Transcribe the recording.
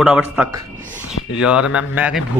Hours तक। यार मैं कहीं।